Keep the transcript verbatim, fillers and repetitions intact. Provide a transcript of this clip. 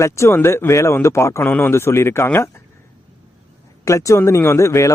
Clutch வந்து வேலை வந்து பார்க்கணுன்னு வந்து சொல்லியிருக்காங்க. கிளச்சு வந்து நீங்கள் வந்து வேலை.